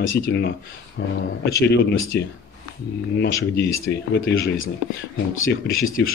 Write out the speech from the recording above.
Относительно очередности наших действий в этой жизни. Вот, всех причастивших.